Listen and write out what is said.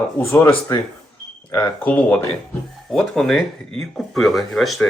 Узористі колоди. От вони і купили. І бачите,